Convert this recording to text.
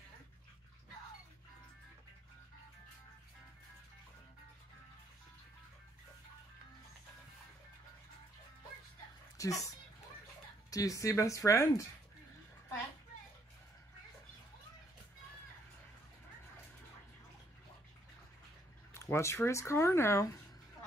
Do you see best friend? Watch for his car now.